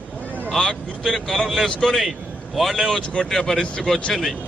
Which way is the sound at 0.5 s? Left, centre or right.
Centre.